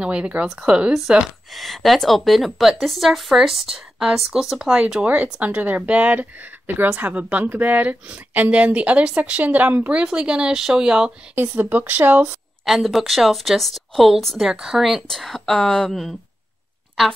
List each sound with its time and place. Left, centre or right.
0.0 s speech: right
1.5 s speech: centre
4.7 s speech: right
5.0 s speech: right
6.7 s speech: right
7.2 s speech: right
11.3 s speech: right
12.6 s speech: centre
15.0 s speech: centre